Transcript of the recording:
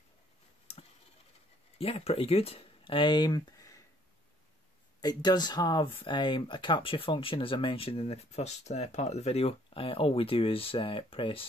Yeah, pretty good. It does have a capture function, as I mentioned in the first part of the video. All we do is press